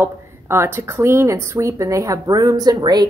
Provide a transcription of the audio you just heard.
To clean and sweep, and they have brooms and rakes.